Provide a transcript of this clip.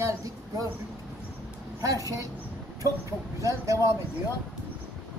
Geldik, gördük. Her şey çok çok güzel devam ediyor.